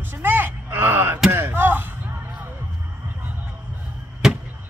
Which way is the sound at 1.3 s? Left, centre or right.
Right.